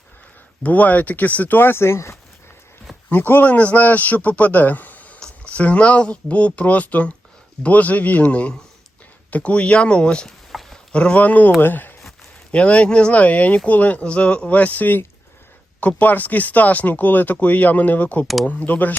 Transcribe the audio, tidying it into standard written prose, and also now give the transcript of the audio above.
Бувають такі ситуації, ніколи не знаєш, що попаде. Сигнал був просто божевільний. Таку яму ось рванули. Я навіть не знаю, я ніколи за весь свій копарський стаж ніколи такої ями не викопував. Добре,